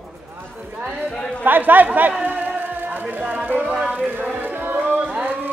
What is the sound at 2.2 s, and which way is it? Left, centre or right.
Music, right.